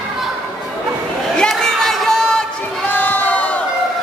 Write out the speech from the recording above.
¡Y arriba yo, chingao!